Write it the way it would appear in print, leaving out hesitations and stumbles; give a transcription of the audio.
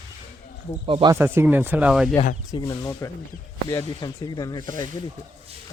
પપ્પા પાછા સિગ્નલ ચડાવવા ગયા, સિગ્નલ નહોતું આવ્યું. 2 દિવસ સિગ્નલની ટ્રાય કરી છે.